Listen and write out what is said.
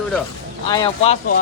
અહીંયા પાછો.